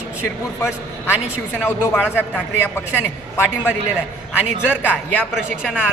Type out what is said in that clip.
Shirpur first आणि शिवसेना उद्धव बाळासाहेब ठाकरे या पक्षाने पाठिंबा दिलेला आहे. आणि जर का या प्रशिक्षणा